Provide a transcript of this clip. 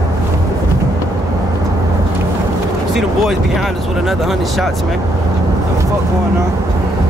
See the boys behind us with another 100 shots, man. What the fuck going on?